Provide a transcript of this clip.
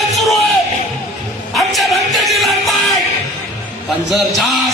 सुरू आहे. आमचे भंतेजी लढताय, पण जर जास्त.